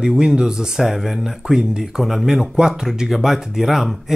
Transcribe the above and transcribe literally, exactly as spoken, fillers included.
Di Windows sette, quindi con almeno quattro gigabyte di RAM.